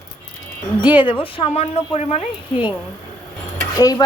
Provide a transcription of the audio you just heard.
দিয়ে দেব সামান্য পরিমাণে হিং। এইবার।